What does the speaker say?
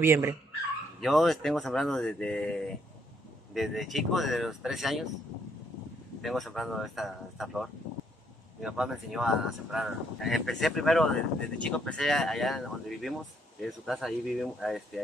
Noviembre. Yo tengo sembrando desde chico, desde los 13 años, tengo sembrando esta flor. Mi papá me enseñó a sembrar. Empecé primero, desde chico empecé allá donde vivimos, en su casa, ahí vivimos,